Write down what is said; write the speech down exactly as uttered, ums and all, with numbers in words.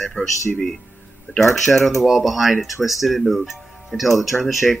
I approached the T V. A dark shadow on the wall behind it twisted and moved until it turned the shape.